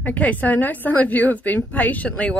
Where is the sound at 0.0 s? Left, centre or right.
Left.